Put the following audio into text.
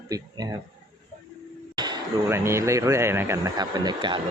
ปิกนะครับ ดูอะไรนี้เรื่อยๆนะกันนะครับบรรยากาศ